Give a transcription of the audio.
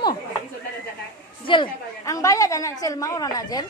Mo. Jel, ang bayad anak Jel, maura na Jel.